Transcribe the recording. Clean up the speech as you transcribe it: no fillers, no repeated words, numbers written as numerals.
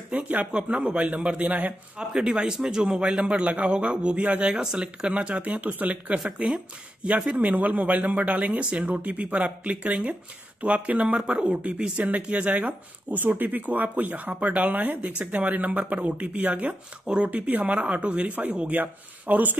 सकते हैं कि आपको अपना मोबाइल नंबर देना है। आपके डिवाइस में जो मोबाइल नंबर लगा होगा वो भी आ जाएगा। सेलेक्ट करना चाहते हैं तो सेलेक्ट कर सकते हैं या फिर manual mobile number डालेंगे। सेंड OTP पर आप क्लिक करेंगे तो आपके नंबर पर OTP send किया जाएगा। उस OTP को आपको यहाँ पर डालना है। देख सकते हैं हमारे नंबर पर OTP आ गया और OTP हमारा ऑटो वेरीफाई हो गया। और उसके